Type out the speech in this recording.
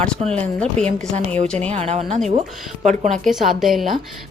ಮಾಡಿಸ್ಕೊಂಡಿಲ್ಲ ಅಂದರೆ PM Kisan ಯೋಜನೆಯ ಹಣವನ್ನು ನೀವು ಪಡ್ಕೊಳಕ್ಕೆ ಸಾಧ್ಯ ಇಲ್ಲ.